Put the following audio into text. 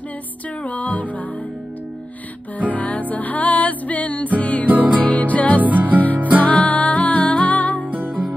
Mr. Alright, but as a husband he will be just fine.